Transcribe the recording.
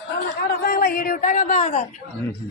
काढा चांगला हिडीव टाका बाजार.